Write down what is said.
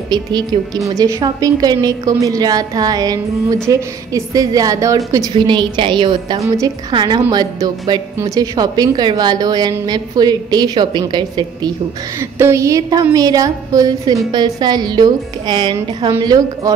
थी क्योंकि मुझे शॉपिंग करने को मिल रहा था एंड मुझे इससे ज़्यादा और कुछ भी नहीं चाहिए होता। मुझे खाना मत दो बट मुझे शॉपिंग करवा लो एंड मैं full day shopping कर सकती हूँ। तो ये था मेरा फुल सिंपल सा लुक एंड हम लोग।